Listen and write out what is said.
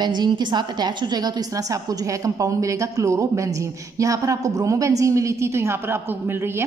Benzene के साथ attach हो जाएगा, तो इस तरह से आपको जो है कंपाउंड मिलेगा क्लोरोबेंजीन। यहाँ पर आपको ब्रोमोबेंजीन मिली थी, तो यहाँ पर आपको मिल रही है।